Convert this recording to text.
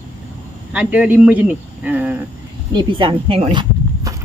Ada 5 jenis. Ni pisang ni, tengok ni.